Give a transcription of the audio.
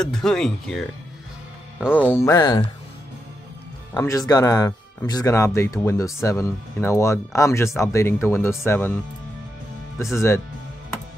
Doing here? Oh man. I'm just gonna update to Windows 7. You know what? I'm just updating to Windows 7. This is it.